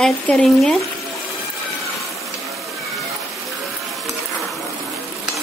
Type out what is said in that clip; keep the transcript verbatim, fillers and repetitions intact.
Add करेंगे।